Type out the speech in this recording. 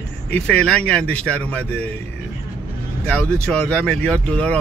این فعلا گندش در اومده، در حدود 14 میلیارد دلار.